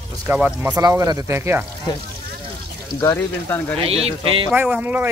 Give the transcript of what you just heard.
उसके बाद मसाला वगैरह देते हैं क्या? गरीब इंसान गरीब जैसे। भाई हम लोग।